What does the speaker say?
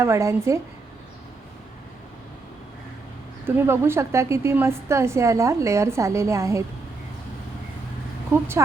वड्यांचे. तुम्ही बघू शकता किती मस्त असे याला लेयर्स आलेले आहेत. खूप छान.